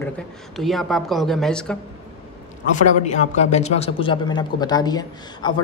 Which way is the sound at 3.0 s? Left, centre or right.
Left.